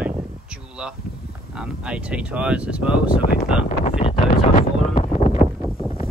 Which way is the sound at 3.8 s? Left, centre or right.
Left.